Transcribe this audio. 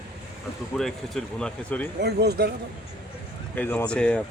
আর দুপুরে খিচুড়ি, ভুনা খিচুড়ি। এই যে আমাদের।